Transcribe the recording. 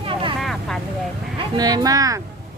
มากค่ะเหนื่อยมาก เหนื่อยมาก